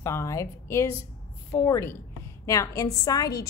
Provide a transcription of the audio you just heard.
5 is 40. Now, inside each